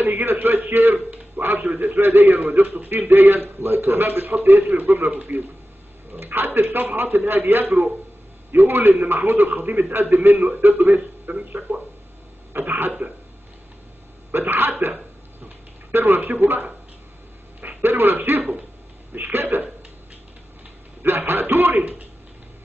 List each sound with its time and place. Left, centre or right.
0.0 s a man's voice: right
11.2 s speech: right
12.5 s a man's voice: right
14.3 s a man's voice: right
21.0 s a man's voice: right